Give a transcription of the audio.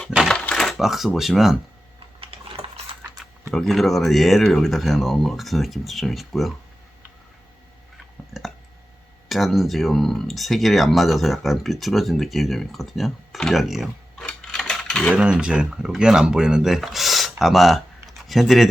네, 박스 보시면 여기 들어가는 얘를 여기다 그냥 넣은 것 같은 느낌도 좀 있고요. 약간 지금 색이 안 맞아서 약간 삐뚤어진 느낌이 좀 있거든요. 불량이에요. 얘는 이제 여기엔 안 보이는데 아마 캔디레디.